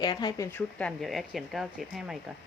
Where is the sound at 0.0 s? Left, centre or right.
Centre.